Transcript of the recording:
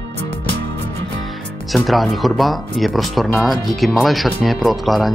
Centrální chodba je prostorná díky malé šatně pro odkládání.